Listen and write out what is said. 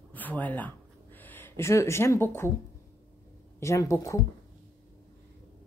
Voilà. J'aime beaucoup. J'aime beaucoup.